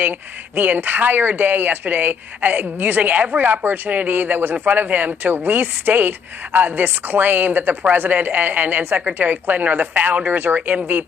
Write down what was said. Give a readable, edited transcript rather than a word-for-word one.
The entire day yesterday, using every opportunity that was in front of him to restate this claim that the president and Secretary Clinton are the founders or MVP.